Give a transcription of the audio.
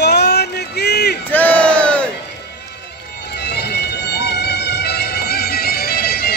भगवान की जय।